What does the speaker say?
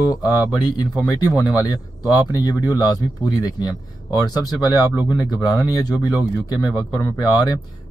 बड़ी इन्फॉर्मेटिव होने वाली है, तो आपने ये वीडियो लाजमी पूरी देखनी है। और सबसे पहले आप लोगों ने घबराना नहीं है, जो भी लोग यूके में वर्क परमिट पे आ रहे हैं।